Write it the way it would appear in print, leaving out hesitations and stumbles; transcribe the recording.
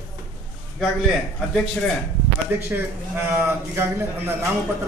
ಈಗಾಗಲೇ ಅಧ್ಯಕ್ಷ ಈಗಾಗಲೇ ನಾಮಪತ್ರ.